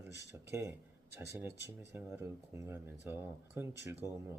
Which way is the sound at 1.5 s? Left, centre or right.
Right.